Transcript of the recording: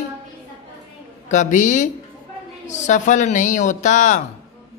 कभी सफल नहीं होता।